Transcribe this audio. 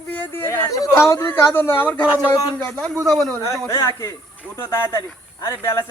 বিয়ে দিয়ে দেন। তাও তুমি কাঁদো না, আমার খারাপ লাগে তুমি কাঁদো, আমি বুঝাবো না ওরে, সমস্যা এই আখি, উঠো তাড়াতাড়ি। আরে বেলা।